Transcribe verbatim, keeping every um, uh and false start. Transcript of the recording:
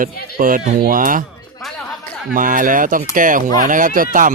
เปิดหัว มาแล้วต้องแก้หัวนะครับเจ้าตั้ม